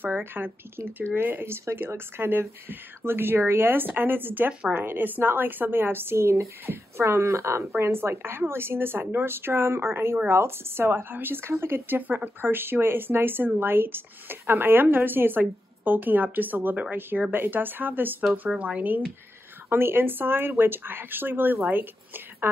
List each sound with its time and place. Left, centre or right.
0.0 s speech: right
6.6 s speech: right
7.8 s speech: right
11.4 s speech: right
18.6 s speech: right
19.7 s a woman's voice: right